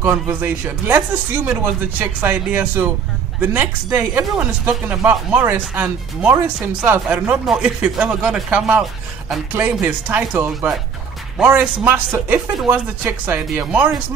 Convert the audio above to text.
Conversation. Let's assume it was the chick's idea. So the next day, everyone is talking about Maurice, and Maurice himself, I do not know if he's ever gonna come out and claim his title, but Maurice must, if it was the chick's idea, Maurice.